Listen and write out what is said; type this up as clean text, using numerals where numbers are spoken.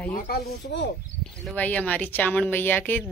चलो भाई हमारी चामुंड मैया के।